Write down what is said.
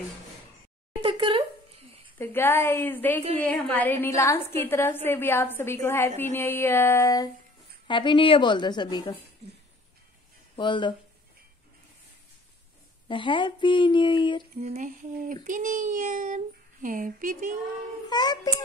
तो गाइस देखिए हमारे नीलांश की तरफ से भी आप सभी को happy new year. Happy new year बोल दो सभी को, बोल दो happy new year, happy new year, happy new year, happy।